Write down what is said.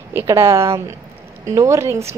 ఇక్కడ నూర్ రింగ్స్.